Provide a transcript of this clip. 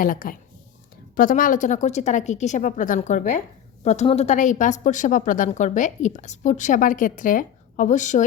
এলাকায়। প্রথমে আলোচনা করছি তারা কী কী সেবা প্রদান করবে। প্রথমত তারা ই পাসপোর্ট সেবা প্রদান করবে। ই পাসপোর্ট সেবার ক্ষেত্রে অবশ্যই।